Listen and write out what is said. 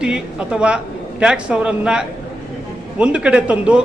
ಅಥವಾ ಟ್ಯಾಕ್ಸ್ ಅವರನ್ನು ಒಂದು ಕಡೆ ತಂದು.